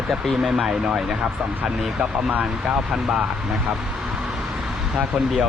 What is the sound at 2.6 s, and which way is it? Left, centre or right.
Speech, centre.